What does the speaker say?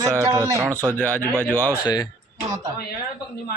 300 આજુબાજુ આવશે.